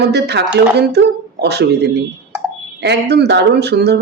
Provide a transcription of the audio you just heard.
মধ্যে থাকলেও কিন্তু অসুবিধে নেই। একদম দারুণ সুন্দর।